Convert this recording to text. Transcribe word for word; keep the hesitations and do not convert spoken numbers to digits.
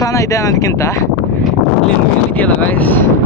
ಸ್ಥಾನ ಇದೆ ಅನ್ನೋದಕ್ಕಿಂತ ಇಲ್ಲಿ ನೀರು ಇದೆಯಲ್ಲ ಗಾಯ್ಸ್.